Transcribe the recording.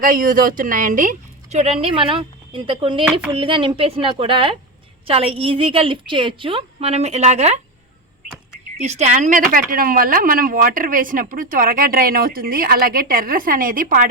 Use అవుతున్నాయండి. చూడండి, మనం ఇంత కుండీని ఫుల్గా నింపేసినా కూడా చాలా ఈజీగా లిఫ్ట్ చేయొచ్చు. మనం ఇలాగా ఈ స్టాండ్ మీద పెట్టడం వల్ల మనం వాటర్ వేసినప్పుడు త్వరగా డ్రైన్ అవుతుంది. అలాగే టెర్రస్ అనేది.